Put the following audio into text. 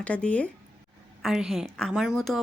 দিয়ে। আর হ্যাঁ, আমার মতো।